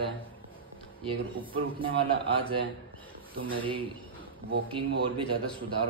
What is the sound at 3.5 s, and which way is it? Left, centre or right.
A man's voice, centre.